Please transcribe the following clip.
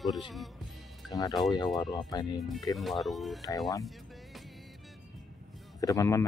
Di sini. Saya nggak tahu ya waru apa ini, mungkin waru Taiwan. Oke teman-teman.